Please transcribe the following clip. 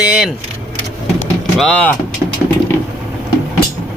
Din. Ah.